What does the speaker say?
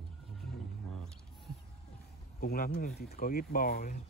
Cùng lắm thì có ít bò đấy.